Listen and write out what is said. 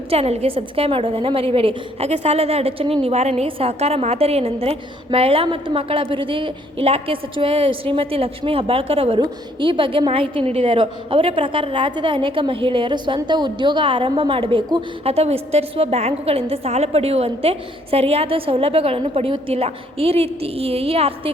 ಚಾನಲ್ಗೆ ಸಬ್ಸ್ಕ್ರೈಬ್ ಮಾಡೋದನ್ನು ಮರಿಬೇಡಿ. ಹಾಗೆ ಸಾಲದ ಅಡಚಣೆ ನಿವಾರಣೆಗೆ ಸಹಕಾರ ಮಾದರಿ ಏನೆಂದರೆ, ಮಹಿಳಾ ಮತ್ತು ಮಕ್ಕಳ ಅಭಿವೃದ್ಧಿ ಇಲಾಖೆ ಸಚಿವೆ ಶ್ರೀಮತಿ ಲಕ್ಷ್ಮೀ ಹೆಬ್ಬಾಳ್ಕರ್ ಅವರು ಈ ಬಗ್ಗೆ ಮಾಹಿತಿ ನೀಡಿದರು. ಅವರ ಪ್ರಕಾರ ರಾಜ್ಯದ ಅನೇಕ ಮಹಿಳೆಯರು ಸ್ವಂತ ಉದ್ಯೋಗ ಆರಂಭ ಮಾಡಬೇಕು ಅಥವಾ ವಿಸ್ತರಿಸುವ ಬ್ಯಾಂಕುಗಳಿಂದ ಸಾಲ ಪಡೆಯುವಂತೆ ಸರಿಯಾದ ಸೌಲಭ್ಯಗಳನ್ನು ಪಡೆಯುತ್ತಿಲ್ಲ. ಈ ರೀತಿ ಈ ಆರ್ಥಿಕ.